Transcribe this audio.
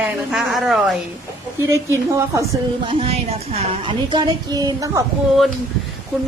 งนะคะ อร่อยที่ได้กินเพราะว่าเขาซื้อมาให้นะคะ อันนี้ก็ได้กินต้องขอบคุณคุณ